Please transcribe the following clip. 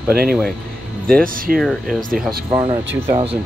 But anyway, this here is the Husqvarna 2000.